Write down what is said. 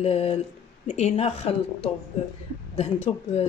الإناء خلطته، دهنته.